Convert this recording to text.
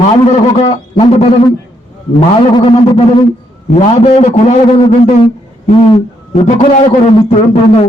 మాదిగలకు ఒక మంత్రి పదవి, మాలకు ఒక మంత్రి పదవి, 57 కులాలకు ఉన్నటువంటి ఈ ఉపకులాలకు రెండు ఇస్తే ఏం పోయిందో.